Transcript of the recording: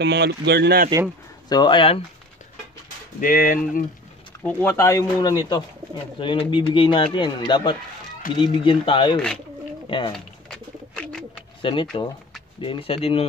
Yung mga loop girl natin. So, ayan. Then, kukuha tayo muna nito. Ayan. So, yung nagbibigay natin, dapat binibigyan tayo eh. Ayan. Isa nito. Then, isa din nung